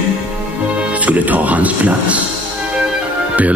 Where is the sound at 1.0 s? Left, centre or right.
Right.